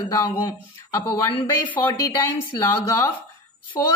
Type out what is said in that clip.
தான் ஆகும். அப்போ 1 by 40 times log of 4.